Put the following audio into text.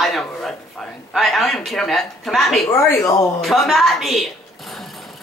I know we're rapid firing. Alright, I don't even care, man. Come at me. Where are you? Oh, Come at me!